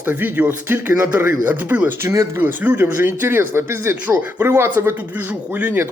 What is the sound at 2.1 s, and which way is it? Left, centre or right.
Speech, right.